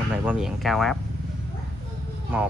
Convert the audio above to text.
Này bơm dạng cao áp. 1.